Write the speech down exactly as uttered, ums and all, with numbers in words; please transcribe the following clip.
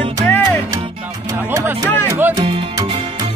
Hasta Oklahoma City, viejón.